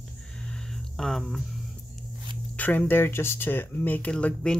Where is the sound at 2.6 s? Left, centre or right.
Left.